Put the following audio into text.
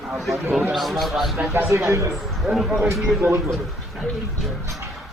Oops.